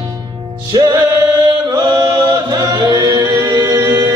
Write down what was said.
ჩემო.